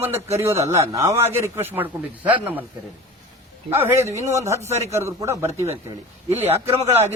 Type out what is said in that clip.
ನಮ್ಮನ್ನ ಕರೆಯೋದಲ್ಲ, ನಾವಾಗೆ ರಿಕ್ವೆಸ್ಟ್ ಮಾಡ್ಕೊಂಡಿದ್ವಿ, ಸರ್ ನಮ್ಮನ್ನು ಕರೀರಿ. ನಾವು ಹೇಳಿದ್ವಿ, ಇನ್ನೂ ಒಂದು 10 ಸಾರಿ ಕರೆದ್ರು ಕೂಡ ಬರ್ತೀವಿ ಅಂತ ಹೇಳಿ. ಇಲ್ಲಿ ಅಕ್ರಮಗಳಾಗಿ.